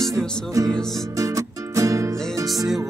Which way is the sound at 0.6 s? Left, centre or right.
Right.